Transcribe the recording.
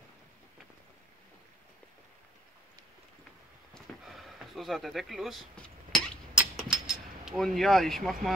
So sah der Deckel aus. Und ja, ich mach mal.